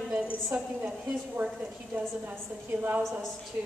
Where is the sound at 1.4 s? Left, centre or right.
Right.